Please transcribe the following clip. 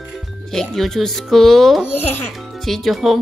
Take you to school. Yeah. Teach you.